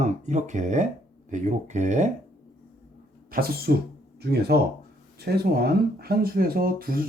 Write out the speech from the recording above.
이렇게, 네, 이렇게 5수 중에서 최소한 한 수에서 두 수.